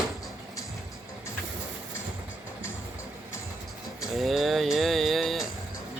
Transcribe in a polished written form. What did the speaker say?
એ.